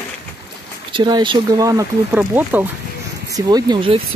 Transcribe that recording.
Вчера еще Гавана клуб работал, сегодня уже все.